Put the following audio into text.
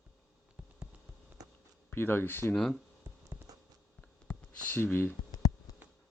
B 더하기 C는 12.